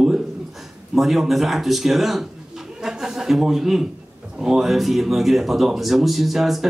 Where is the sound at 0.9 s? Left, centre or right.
Centre.